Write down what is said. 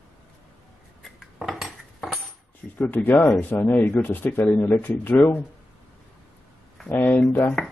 She's good to go. So now you're good to stick that in the electric drill and